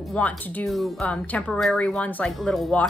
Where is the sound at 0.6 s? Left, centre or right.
Centre.